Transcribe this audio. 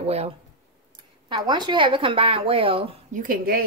Well. Now once you have it combined well, you can gauge.